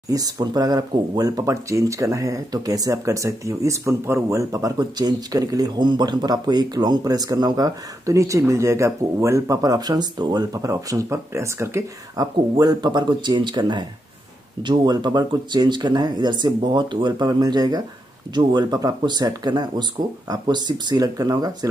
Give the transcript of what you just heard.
इस फोन पर अगर आपको वॉलपेपर चेंज करना है तो कैसे आप कर सकती हो। इस फोन पर वॉलपेपर को चेंज करने के लिए होम बटन पर आपको एक लॉन्ग प्रेस करना होगा, तो नीचे मिल जाएगा आपको वॉलपेपर ऑप्शंस। तो वॉलपेपर ऑप्शंस पर प्रेस करके आपको वॉलपेपर को चेंज करना है। जो वॉलपेपर को चेंज करना है इधर से बहुत वॉलपेपर मिल जाएगा। जो वॉलपेपर आपको सेट करना है उसको आपको सिर्फ सिलेक्ट करना होगा।